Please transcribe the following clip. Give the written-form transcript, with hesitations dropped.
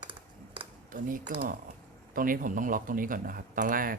ตัวนี้ก็ ตรงนี้ผมต้องล็อกตรงนี้ก่อนนะครับ ตอนแรก